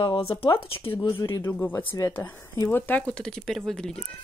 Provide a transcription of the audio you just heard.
Заплаточки из глазури другого цвета. И вот так вот это теперь выглядит.